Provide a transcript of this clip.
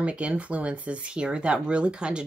Influences here that really kind of